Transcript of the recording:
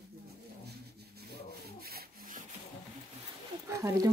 Харидум.